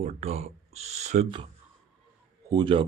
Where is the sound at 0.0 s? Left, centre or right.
Right.